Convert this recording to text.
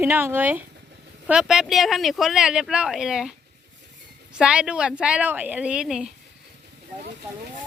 พี่น้องเอ้ย เพิ่แป๊บเดียวทางนี้คนแล้วเรียบร้อยเลย สายด่วนสายลอยอะไรนี่